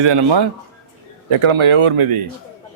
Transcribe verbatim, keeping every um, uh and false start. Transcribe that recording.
ఇదేనమ్మా? ఎక్కడమ్మా, ఏ ఊరు మీది?